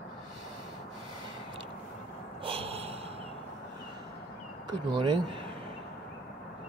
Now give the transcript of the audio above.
Good morning.